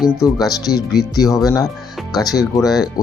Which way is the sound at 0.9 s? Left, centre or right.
Centre.